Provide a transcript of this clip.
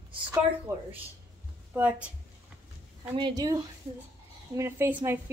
Sparklers. But I'm gonna face my